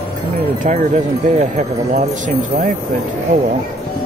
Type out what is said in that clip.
Coming to Tiger doesn't pay a heck of a lot, it seems like, but oh well.